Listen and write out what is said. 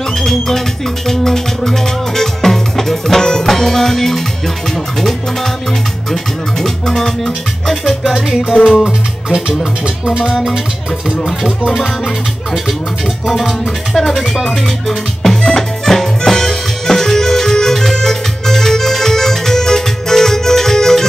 Yo te lo empujo, mami, yo te lo empujo, mami, yo te lo empujo, mami, ese carrito. Yo te lo empujo, mami, yo te lo empujo, mami, yo te lo empujo, mami, pero despacito.